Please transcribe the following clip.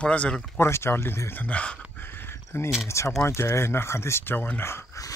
ཁོ་རང་ཚོར་སྐོར་ར་རྒྱག་ལེ་འདུག་ད་ལྟ། ཨ་ནི་ཆབ་ཁང་རྒྱག་ཡ་ཡིན་ན་ག་འདྲ་ཞིག་རྒྱག་པ་ན།